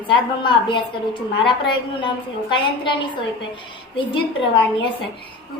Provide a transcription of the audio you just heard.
7 બમાં અભ્યાસ કરું છું. મારા પ્રયોગનું નામ છે હોકાયંત્રની સોય પર વિદ્યુત પ્રવાહની અસર.